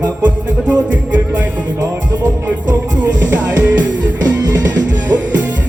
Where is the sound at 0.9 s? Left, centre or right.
Right.